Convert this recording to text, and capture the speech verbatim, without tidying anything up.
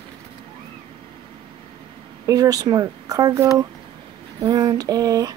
Reverse Magcargo, and a.